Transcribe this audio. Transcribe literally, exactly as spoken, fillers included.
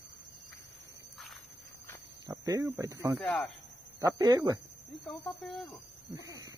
Tá pego, pai. Tô falando O que você acha? Tá pego, ué. Então tá pego.